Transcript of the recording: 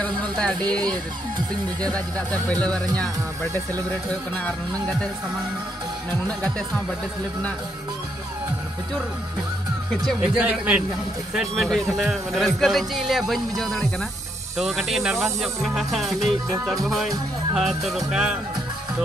ᱵᱚᱞᱛᱮ ᱟᱹᱰᱤ ᱠᱩᱥᱤᱧ ᱵᱩᱡᱷᱟᱹᱣ ᱮᱫᱟ, ᱪᱮᱫᱟᱜ ᱥᱮ ᱯᱳᱭᱞᱳ ᱵᱟᱨ ᱤᱧᱟᱹᱜ ᱵᱟᱨᱛᱷᱰᱮ ᱥᱮᱞᱤᱵᱨᱮᱴ ᱦᱩᱭᱩᱜ ᱠᱟᱱᱟ ᱟᱨ ᱱᱩᱱᱟᱹᱜ ᱜᱟᱛᱮ ᱥᱟᱢᱟᱝ, ᱱᱩᱱᱟᱹᱜ ᱜᱟᱛᱮ ᱥᱟᱶ ᱵᱟᱨᱛᱷᱰᱮ ᱥᱮᱞᱤᱵᱨᱮᱴ ᱨᱮᱱᱟᱜ ᱯᱨᱚᱪᱩᱨ ᱪᱮᱫ ᱵᱩᱡᱷᱟᱹᱣ ᱫᱟᱲᱮᱭᱟᱜ ᱠᱟᱱᱟ᱾ ᱮᱠᱥᱟᱭᱤᱴᱢᱮᱱᱴ ᱦᱩᱭᱩᱜ ᱠᱟᱱᱟ, ᱢᱟᱱᱮ ᱨᱟᱹᱥᱠᱟᱹ ᱛᱮ ᱪᱮᱫ ᱤᱧ ᱞᱟᱹᱭᱟ ᱵᱟᱹᱧ ᱵᱩᱡᱷᱟᱹᱣ ᱫᱟᱲᱮᱭᱟᱜ ᱠᱟᱱᱟ᱾ ᱛᱚ ᱠᱟᱹᱴᱤᱡ ᱱᱟᱨᱵᱷᱟᱥ ᱧᱚᱜ ᱠᱟᱱᱟ ᱩᱱᱤ ᱰᱟᱱᱥᱟᱨ ᱵᱚᱭ᱾ ᱦᱮᱸ, ᱛᱚ ᱱᱚᱝᱠᱟ ᱛᱚ।